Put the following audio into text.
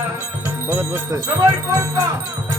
बघत बसतोय. समय कोणता?